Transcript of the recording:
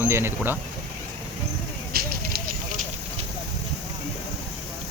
ఉంది అనేది కూడా.